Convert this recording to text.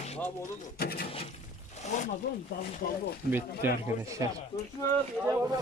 Abi olur mu? Olmaz oğlum. Dallı dallı. Bitti arkadaşlar. Görüşürüz.